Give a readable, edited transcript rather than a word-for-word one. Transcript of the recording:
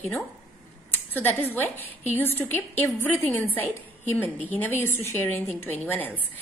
So that is why he used to keep everything inside him only. He never used to share anything to anyone else.